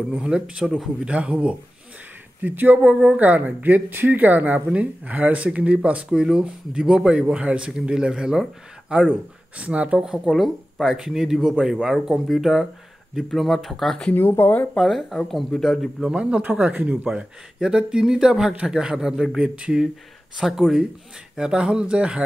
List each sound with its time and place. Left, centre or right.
0.2 s speech: centre
2.4 s speech: right
2.8 s speech: centre
3.2 s speech: right
6.1 s speech: centre
9.6 s speech: right
9.9 s speech: centre
14.1 s speech: left
14.8 s speech: centre
16.0 s speech: centre
16.4 s speech: right
20.3 s speech: centre; by 22.2 s right